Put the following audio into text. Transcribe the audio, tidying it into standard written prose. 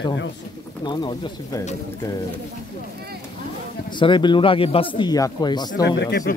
No, no, già si vede perché... Sarebbe il nuraghe Bastia questo. Bastia, sì.